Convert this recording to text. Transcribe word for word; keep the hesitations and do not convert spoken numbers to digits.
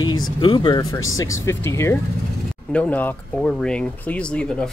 These Uber for six fifty here. No knock or ring. Please leave enough